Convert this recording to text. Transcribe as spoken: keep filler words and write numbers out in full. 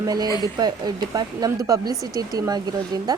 ಆಮೇಲೆ ಡಿಪ ಡಿಪಾರ್ಟ್ ನಮ್ಮದು publicity team ಆಗಿರೋದ್ರಿಂದ.